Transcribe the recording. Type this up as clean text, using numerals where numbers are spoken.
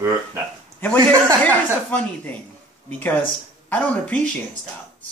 No. And well, here's the funny thing, because I don't appreciate styles.